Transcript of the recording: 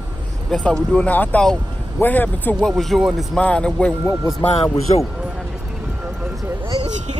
That's how we do it now. I thought, what happened to what was yours and it's mine, and when what was mine was yours? Lord, I'm just these motherfuckers here.